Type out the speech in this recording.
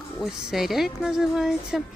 Ось серія, як називається.